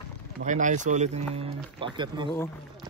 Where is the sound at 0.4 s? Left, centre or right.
Right.